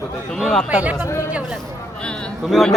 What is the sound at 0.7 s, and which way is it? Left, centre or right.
Speech, centre.